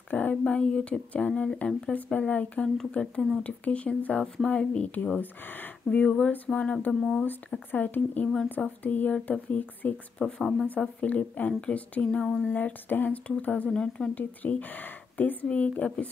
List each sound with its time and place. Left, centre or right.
0.1 s a sound: left
0.5 s a woman's voice: centre
2.0 s a woman's voice: left
5.9 s a woman's voice: centre
10.1 s speech: centre
10.8 s a woman's voice: centre
12.4 s speech: left